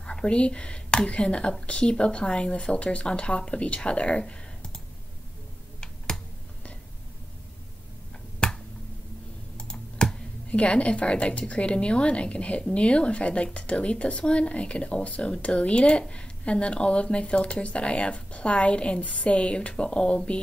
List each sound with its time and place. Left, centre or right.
0.0 s a woman's voice: centre
8.4 s finger snapping: centre
9.6 s computer keyboard: centre
10.5 s a woman's voice: left